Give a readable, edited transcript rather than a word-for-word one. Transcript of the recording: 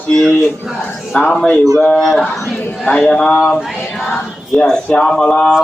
நாமயுக நயனாம் Shyamala.